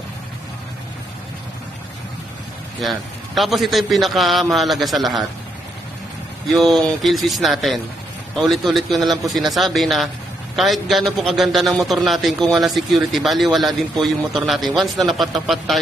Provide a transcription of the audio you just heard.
Yan. Tapos ito yung pinakamahalaga sa lahat. Yung kill switch natin. Paulit-ulit ko na lang po sinasabi na kahit gaano po kaganda ng motor natin, kung wala security, bali wala din po yung motor natin. Once na napatapat tayo